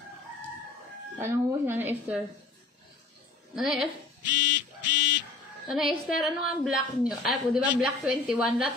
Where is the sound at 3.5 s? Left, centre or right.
Centre.